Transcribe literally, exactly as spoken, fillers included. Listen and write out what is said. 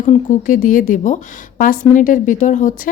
এখন কুকে দিয়ে দিব। পাঁচ মিনিটের ভিতর হচ্ছে।